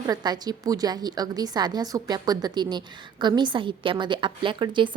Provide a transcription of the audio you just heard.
व्रताची पूजा ही अगदी साध्या सोप्या पद्धतीने कमी साहित्यामध्ये आपल्याकडे जे